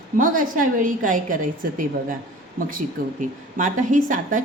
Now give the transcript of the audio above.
मग अशा वेळी काय करायचं ते बघा, मग शिकवते. मग आता ही साता.